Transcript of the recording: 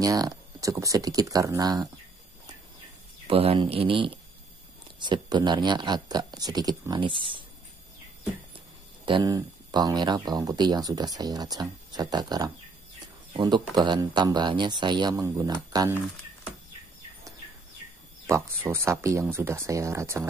Cukup sedikit karena bahan ini sebenarnya agak sedikit manis. Dan bawang merah, bawang putih yang sudah saya rajang serta garam. Untuk bahan tambahannya saya menggunakan bakso sapi yang sudah saya rajang.